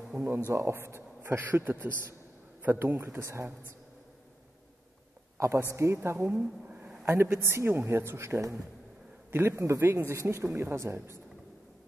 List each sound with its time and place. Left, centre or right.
0.1 s speech: right
0.5 s speech: right
1.4 s speech: right
5.7 s speech: right
6.7 s a sound: centre
7.1 s speech: right